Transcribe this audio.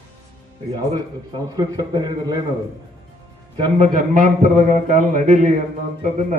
ಯಾವುದು ಸಂಸ್ಕೃತ ಶಬ್ದ ಹೇಳಿದ್ರಲ್ಲ ಏನದು, ಜನ್ಮ ಜನ್ಮಾಂತರದ ಕಾಲ ನಡೀಲಿ ಅನ್ನುವಂಥದ್ದನ್ನ.